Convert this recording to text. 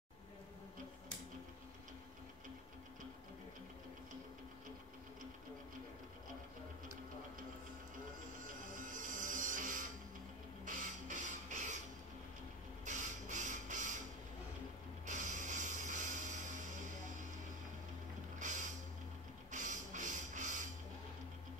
You gotta remember 78. I don't think Yeah, okay, so no, you can't do that. I try to do the time, but.